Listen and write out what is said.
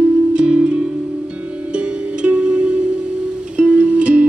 (no speech)